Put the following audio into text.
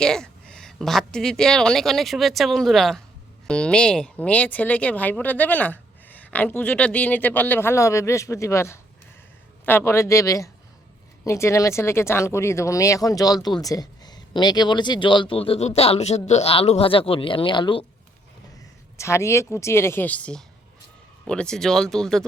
ভাতৃদ্বিতীয়ার অনেক অনেক শুভেচ্ছা বন্ধুরা। মেয়ে মেয়ে ছেলেকে ভাইফোঁটা দেবে না? আমি পুজোটা দিয়ে নিতে পারলে ভালো হবে বৃহস্পতিবার, তারপরে দেবে। নিচে নেমে ছেলেকে চান করিয়ে দেবো। মেয়ে এখন জল তুলছে, মেয়েকে বলেছি জল তুলতে তুলতে আলু সেদ্ধ আলু ভাজা করবি। আমি আলু ছাড়িয়ে কুচিয়ে রেখে এসেছি, বলেছি জল তুলতে।